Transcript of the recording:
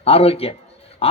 ಆರೋಗ್ಯ.